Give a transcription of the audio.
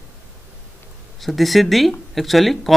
So this is the actually